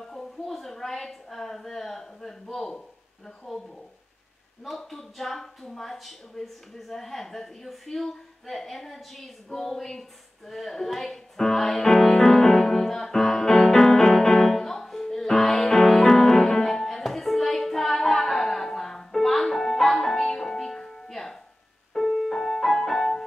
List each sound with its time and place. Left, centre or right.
0.0 s a woman's voice: centre
4.6 s speech: centre
5.9 s a sound: centre
21.9 s music: centre